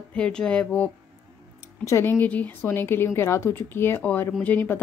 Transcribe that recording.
फिर जो है वो चलेंगे जी सोने के लिए, उनकी रात हो चुकी है और मुझे नहीं पता।